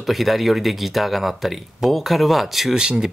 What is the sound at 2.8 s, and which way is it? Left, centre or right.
Speech, right.